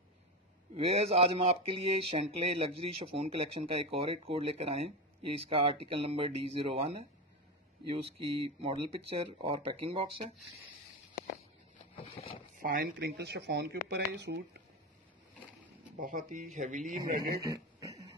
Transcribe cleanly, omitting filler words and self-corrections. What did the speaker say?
Viewers, आज हम आपके लिए शैंटले luxury chiffon collection का एक और एक कोड लेकर आए हैं। ये इसका article number D01 है। ये उसकी मॉडल पिक्चर और पैकिंग बॉक्स है। Fine crinkle chiffon के ऊपर है ये सूट, बहुत ही हेवीली एम्ब्रॉयडर्ड।